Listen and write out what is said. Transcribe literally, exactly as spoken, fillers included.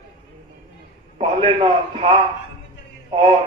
पहले न था और।